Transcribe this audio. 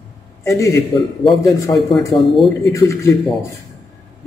Any ripple above than 5.1 volt, it will clip off.